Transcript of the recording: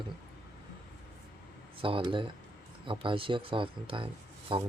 สอดเลย เอาปลายเชือกสอดข้างใต้สอง